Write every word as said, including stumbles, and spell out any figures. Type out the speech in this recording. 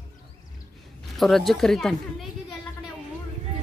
ಅವ್ರ ಅಜ್ಜ ಕರೀತಾನೆ. ಎಲ್ಲ ಕಡೆ.